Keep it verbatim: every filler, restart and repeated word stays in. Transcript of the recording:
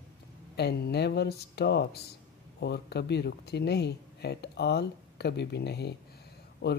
And never stops, और कभी रुकती नहीं, एट ऑल, कभी भी नहीं। और।